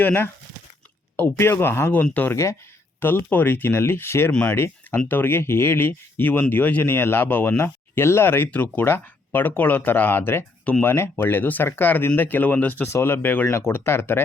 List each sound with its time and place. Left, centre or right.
0.0 s speech: left
4.3 s speech: centre
4.5 s speech: left
12.9 s speech: left